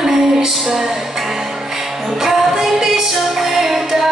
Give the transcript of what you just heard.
Unexpected. You'll probably be somewhere.